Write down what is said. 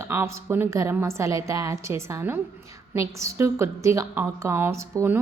Half spoon garam masala అయితే add చేశాను. Next కొద్దిగా ఒక హాఫ్ స్పూను.